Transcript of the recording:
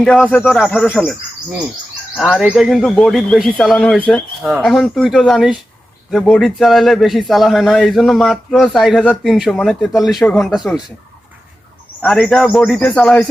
এটা হচ্ছে তোর 18 সালের। আর এটা কিন্তু বডিত বেশি চালানো হয়েছে। এখন তুই তো জানিস যে বডি চালাইলে বেশি চালা হয় না, এই জন্য মাত্র 4300 মানে 4300 ঘন্টা চলছে। আর এটা বডিতে চালা হয়েছে।